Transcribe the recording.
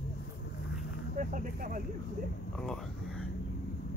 Você sabia que tava ali? Ó.